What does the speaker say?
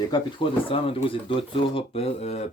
Яка підходить саме, друзі, до цього.